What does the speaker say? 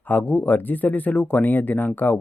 ಹಾಗೂ ಅರ್ಜಿ ಸಲ್ಲಿಸಲು ಕೊನೆಯ ದಿನಾಂಕ.